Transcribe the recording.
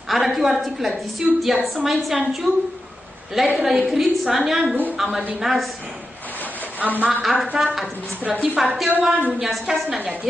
Araka io article 10 io dia tsy maintsy ihany koa lettre écrite zany no amaliana azy amin'ny maha acte administratif, ary teo no niasikasina ny ady.